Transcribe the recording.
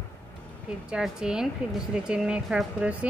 फिर 4 चेन, फिर दूसरे चेन में एक हाफ क्रोशिया।